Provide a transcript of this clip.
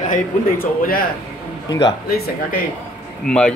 係本地做嘅啫。邊個啊？呢成架機。唔係。